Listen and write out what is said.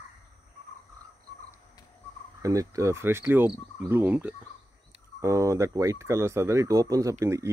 And it freshly bloomed, that white colors are there. It opens up in the